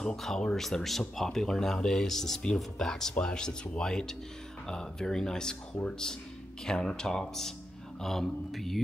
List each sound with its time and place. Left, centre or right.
0.0 s speech: centre